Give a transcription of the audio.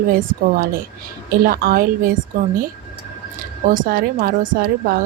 వేసుకోవాలి. ఇలా ఆయిల్ వేసుకొని ఓసారి మరోసారి బాగా.